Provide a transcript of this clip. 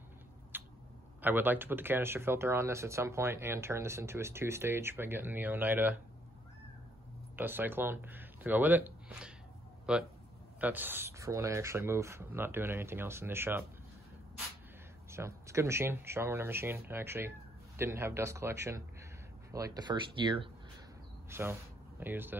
I would like to put the canister filter on this at some point and turn this into a two-stage by getting the Oneida dust cyclone to go with it. But that's for when I actually move. I'm not doing anything else in this shop. So it's a good machine, strong runner machine. I actually didn't have dust collection for like the first year. So I used the